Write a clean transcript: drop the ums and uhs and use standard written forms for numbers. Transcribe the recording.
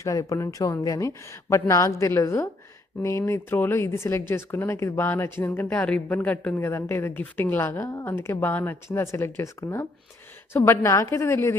కాదు, ఎప్పటి నుంచో ఉంది అని. బట్ నాకు తెలియదు. నేను ఈ త్రోలో ఇది సెలెక్ట్ చేసుకున్నా. నాకు ఇది బాగా నచ్చింది, ఎందుకంటే ఆ రిబ్బన్ కట్టుంది కదా, అంటే ఏదో గిఫ్టింగ్ లాగా, అందుకే బాగా నచ్చింది, అది సెలెక్ట్ చేసుకున్నా. సో బట్ నాకైతే తెలియదు.